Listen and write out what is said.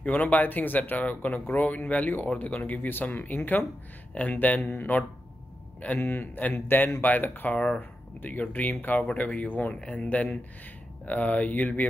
You want to buy things that are going to grow in value, or they're going to give you some income, and then not, and then buy the car, your dream car, whatever you want, and then you'll be